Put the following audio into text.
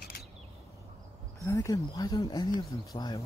But then again, why don't any of them fly away?